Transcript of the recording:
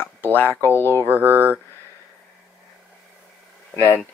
Black all over her. And then